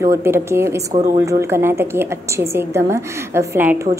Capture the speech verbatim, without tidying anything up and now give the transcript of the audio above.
Floor पे रख के इसको रोल रोल करना है ताकि अच्छे से एकदम फ्लैट हो।